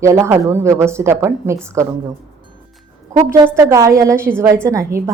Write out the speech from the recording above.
याला हलवून व्यवस्थित आपण मिक्स करून घेऊ. खूप जास्त गाळ याला शिजवायचं नाही.